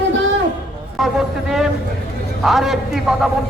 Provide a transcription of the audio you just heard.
উপস্থিতি, আর একটি কথা বলতে।